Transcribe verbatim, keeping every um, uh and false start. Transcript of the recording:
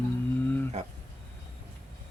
ม ครับ